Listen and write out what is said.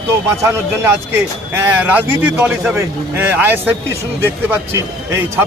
বাঁচানোর জন্য আজকে রাজনীতির দল হিসাবে আইএসএফকে শুধু দেখতে পাচ্ছি এই।